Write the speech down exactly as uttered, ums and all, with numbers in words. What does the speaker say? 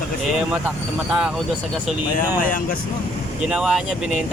Eh, matak matakaw daw sa gasolina. Maya-maya ang gas nun. Ginawa niya, binenta.